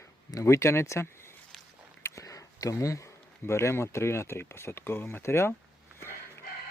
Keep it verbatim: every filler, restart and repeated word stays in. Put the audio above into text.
Витягнеться. Тому беремо три на три посадковий матеріал.